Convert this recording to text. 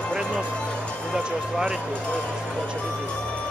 Prednost i da će ostvariti prednost i da će biti.